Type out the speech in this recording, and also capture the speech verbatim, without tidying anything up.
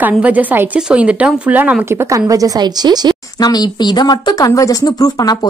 Converges ஆயிடுச்சு. So இந்த term ஃபுல்லாக நமக்கு இப்போ கன்வர்ஜஸ் ஆயிடுச்சு. நம்ம இப்போ இதை மட்டும் கன்வர்ஜஸ்னு ப்ரூஃப் பண்ணா போதும்.